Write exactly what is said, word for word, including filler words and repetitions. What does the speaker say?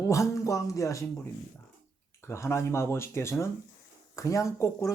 무한광대하신 분입니다. 그 하나님 아버지께서는 그냥 거꾸로.